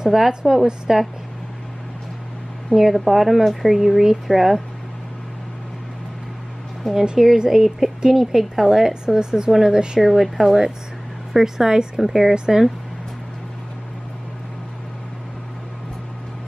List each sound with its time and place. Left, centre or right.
0.0 s a woman's voice: centre
2.7 s speech: centre
6.8 s speech: centre
12.0 s speech: centre